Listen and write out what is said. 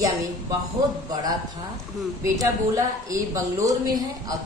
में बहुत बड़ा था। बेटा बोला ये बंगलोर में है और।